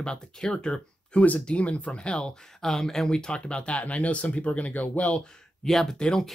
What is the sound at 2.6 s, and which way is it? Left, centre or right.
Speech, centre.